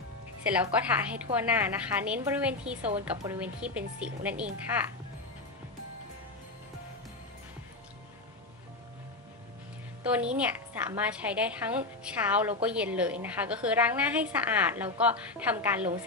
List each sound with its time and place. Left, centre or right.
0.5 s a woman's voice: centre
10.0 s a woman's voice: centre